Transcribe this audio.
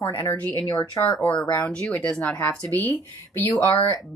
Energy in your chart or around you. It does not have to be, but you are